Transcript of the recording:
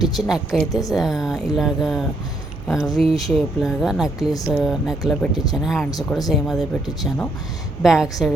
Neck అయితే ఇలాగా V shape లాగా నెక్లెస్ నెక్లో పెట్టించాను. హ్యాండ్స్ కూడా సేమ్ అదే పెట్టించాను. Back side.